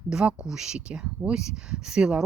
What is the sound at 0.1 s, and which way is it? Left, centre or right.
Speech, centre.